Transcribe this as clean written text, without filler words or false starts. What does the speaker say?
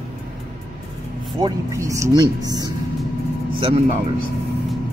40-piece links, $7.